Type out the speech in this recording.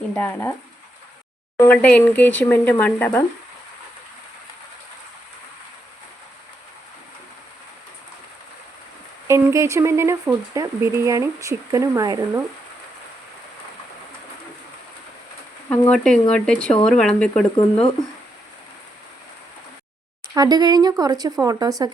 ഇതാണ് ഞങ്ങളുടെ എൻഗേജ്മെൻറ്റ് മണ്ഡപം. എൻഗേജ്മെൻറ്റിന് ഫുഡ് ബിരിയാണി ചിക്കനുമായിരുന്നു. അങ്ങോട്ടും ഇങ്ങോട്ടും ചോറ് വിളമ്പി കൊടുക്കുന്നു. അത് കഴിഞ്ഞ് കുറച്ച് ഫോട്ടോസൊക്കെ.